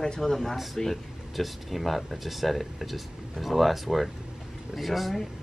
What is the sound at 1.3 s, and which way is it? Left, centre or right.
Speech, centre.